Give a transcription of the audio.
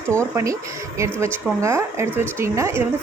Store பண்ணி எடுத்து வச்சுக்கோங்க. எடுத்து வச்சிட்டிங்கன்னா இதை வந்து